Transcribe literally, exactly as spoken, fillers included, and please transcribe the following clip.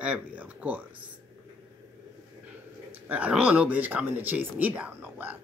area, of course. I don't want no bitch coming to chase me down nowhere.